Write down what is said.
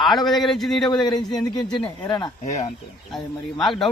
ఆడొక దగ్గర ఎంచింది, ఈడొక దగ్గర ఎంచింది, ఎందుకు ఎంచింది ఎరనా? అంతే. అది మరి మాకు డౌట్.